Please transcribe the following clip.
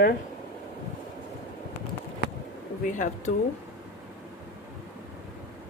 We have two.